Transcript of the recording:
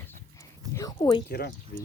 Ой. Кіра.